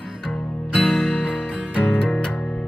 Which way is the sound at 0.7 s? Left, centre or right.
Left.